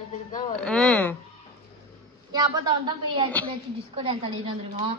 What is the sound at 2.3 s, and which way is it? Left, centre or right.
A woman's voice, centre.